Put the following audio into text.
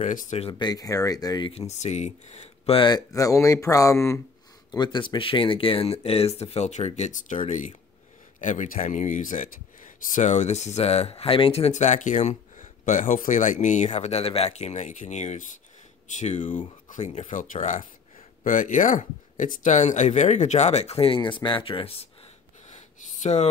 There's a big hair right there you can see. But the only problem with this machine, again, is the filter gets dirty every time you use it. So this is a high maintenance vacuum, but hopefully, like me, you have another vacuum that you can use to clean your filter off. But yeah, it's done a very good job at cleaning this mattress. So